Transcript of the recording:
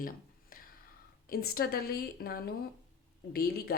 ಇನ್ಸ್ಟಾದಲ್ಲಿ ನಾನು ಡೈಲಿ.